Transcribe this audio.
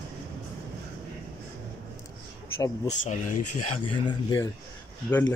مش عارف ببص على إيه، في حاجة هنا اللي هي تبان.